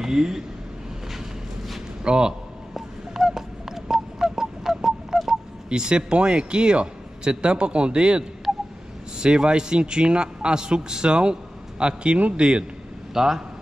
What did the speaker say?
E ó. E você põe aqui, ó, você tampa com o dedo, você vai sentindo a sucção aqui no dedo, tá?